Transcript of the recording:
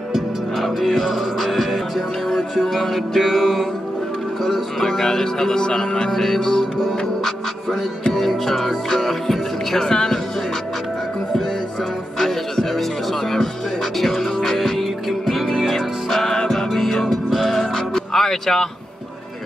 I'll be all day. Tell me what you wanna do. Oh my god, there's hella sun on my face. I confess, I'm a That with every single song ever. You can meet me outside, I'll be over. Alright, y'all.